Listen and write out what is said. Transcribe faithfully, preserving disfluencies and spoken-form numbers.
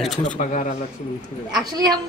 पगार अलग से मिलती है। एक्चुअली हम।